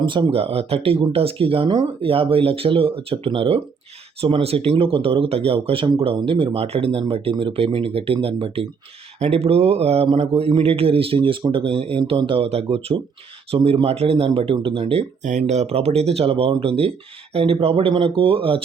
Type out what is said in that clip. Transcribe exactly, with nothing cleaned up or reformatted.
లంసమ్గా thirty గుంటాస్కి గాను యాభై లక్షలు చెప్తున్నారు. సో మన సిట్టింగ్లో కొంతవరకు తగ్గే అవకాశం కూడా ఉంది, మీరు మాట్లాడిన దాన్ని బట్టి, మీరు పేమెంట్ కట్టిన దాన్ని బట్టి. అండ్ ఇప్పుడు ఆ, మనకు ఇమీడియట్గా రిజిస్ట్రేషన్ చేసుకుంటే ఎంతో అంత తగ్గొచ్చు. సో మీరు మాట్లాడిన దాన్ని బట్టి ఉంటుందండి. అండ్ ప్రాపర్టీ అయితే చాలా బాగుంటుంది. అండ్ ఈ ప్రాపర్టీ మనకు ఆ,